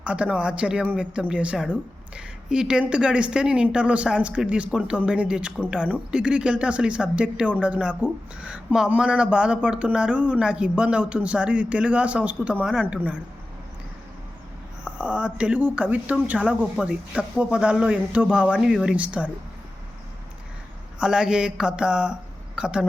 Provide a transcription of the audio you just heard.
అతను ఆశ్చర్యం వ్యక్తం చేశాడు. ఈ 10th గడిస్తే నేను ఇంటర్లో సాంస్క్రిట్ తీసుకొని 98 తెచ్చుకుంటాను, డిగ్రీకి వెళ్తే అసలు ఈ సబ్జెక్టే ఉండదు నాకు, మా అమ్మ నాన్న బాధపడుతున్నారు, నాకు ఇబ్బంది అవుతుంది సార్, ఇది తెలుగా సంస్కృతమా అని అంటున్నాడు. తెలుగు కవిత్వం చాలా గొప్పది, తక్కువ పదాల్లో ఎంతో భావాన్ని వివరిస్తారు. అలాగే కథ, కథనం.